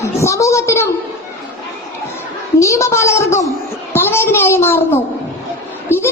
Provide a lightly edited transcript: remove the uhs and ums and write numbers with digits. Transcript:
സമൂഹത്തിനും നിയമപാലകർക്കും തലവേദനയായി മാറുന്നു.